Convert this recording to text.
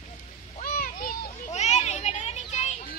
ओए नहीं बैठा नीचे।